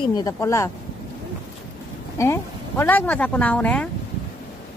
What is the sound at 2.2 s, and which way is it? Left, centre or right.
Speech, centre.